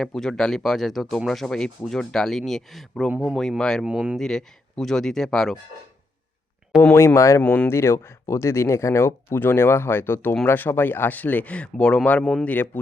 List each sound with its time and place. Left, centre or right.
0.0 s speech: centre
3.8 s speech: right
4.2 s speech: centre
6.9 s speech: left
7.4 s speech: left
7.7 s speech: left
12.2 s speech: centre
12.5 s speech: left